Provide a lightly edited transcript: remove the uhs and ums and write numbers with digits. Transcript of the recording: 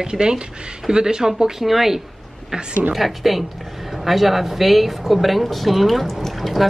Aqui dentro e vou deixar um pouquinho aí. Assim, ó. Tá aqui dentro. Aí já lavei, ficou branquinho.